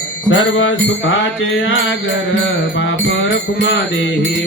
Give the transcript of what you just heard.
सर्व सुखाचे आगर बाप रखुमा देवी.